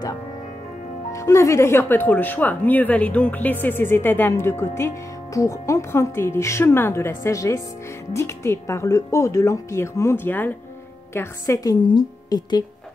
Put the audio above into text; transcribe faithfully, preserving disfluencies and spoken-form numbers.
On n'avait d'ailleurs pas trop le choix, mieux valait donc laisser ses états d'âme de côté pour emprunter les chemins de la sagesse dictés par le haut de l'empire mondial, car cet ennemi était.